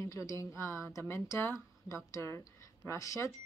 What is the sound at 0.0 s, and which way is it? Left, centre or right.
Speech, left.